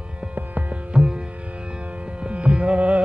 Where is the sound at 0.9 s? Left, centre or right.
Right.